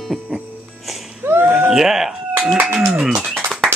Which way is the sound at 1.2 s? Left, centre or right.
Right.